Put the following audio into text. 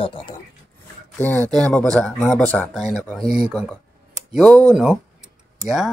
Ito. Tingnan mo basa, mga basa, tayo na ko, hihikon ko. Yun, no? Yan.